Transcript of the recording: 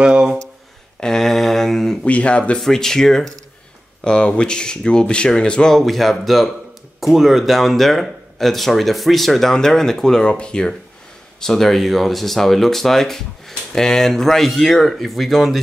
Well, and we have the fridge here, which you will be sharing as well. We have the cooler down there, sorry, the freezer down there and the cooler up here. So there you go, this is how it looks like. And right here, if we go on this